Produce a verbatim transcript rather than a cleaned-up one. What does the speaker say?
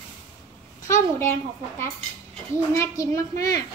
ข้าวหมูแดงของโฟกัสนี่น่ากินมากๆ